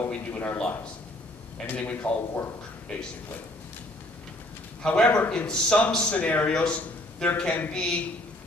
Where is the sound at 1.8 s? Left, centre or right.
Left.